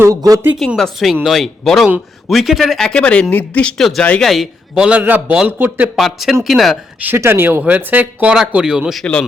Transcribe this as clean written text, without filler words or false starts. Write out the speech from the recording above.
গতি কিংবা সুইং নয়, বরং উইকেটের একেবারে নির্দিষ্ট জায়গায় বলাররা বল করতে পারছেন কিনা সেটা নিয়েও হয়েছে কড়াকড়ি অনুশীলন।